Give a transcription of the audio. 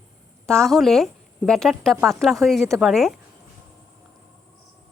তাহলে ব্যাটারটা পাতলা হয়ে যেতে পারে।